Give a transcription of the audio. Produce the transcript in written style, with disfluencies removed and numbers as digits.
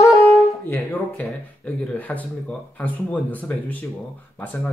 예, 요렇게 여기를 하십니까? 한 20번 연습해 주시고 마찬가지로.